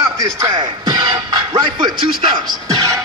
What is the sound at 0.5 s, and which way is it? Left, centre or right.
Music, right.